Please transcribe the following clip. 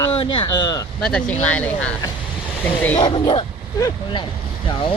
อเนี่ย เออ มาจากเชียงรายเลยค่ะ จริง มันเยอะนั่นแหละเดี๋ยว